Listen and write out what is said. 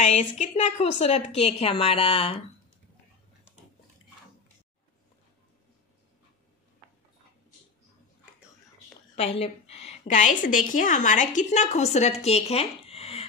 Guys कितना खूबसूरत cake है हमारा। पहले गाइस देखिए हमारा कितना खूबसूरत केक है।